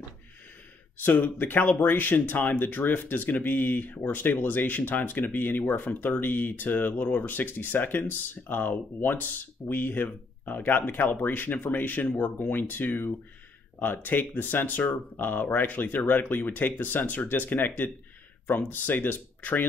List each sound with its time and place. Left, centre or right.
1.0 s speech: left